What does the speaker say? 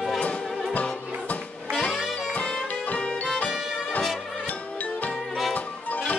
(no speech)